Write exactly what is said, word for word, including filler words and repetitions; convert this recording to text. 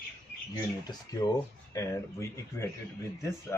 Units cube, and we equate it with this.